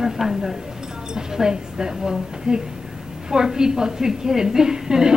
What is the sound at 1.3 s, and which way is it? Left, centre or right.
A woman's voice, right.